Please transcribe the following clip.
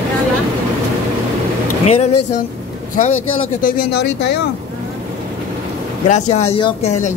Mire, Luis, ¿sabe qué es lo que estoy viendo ahorita yo? Gracias a Dios que se le